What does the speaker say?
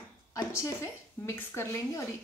अच्छे से मिक्स कर लेंगे और